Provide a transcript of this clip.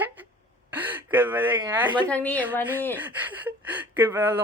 ขึ้นไปได้ไง มาทางนี้มานี่ ขึ้นไปแล้วล